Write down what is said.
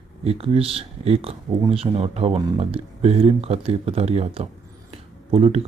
21/1/1958ના Bahrain ખાતે પધાર્યા હતા. પોલિટિકલ.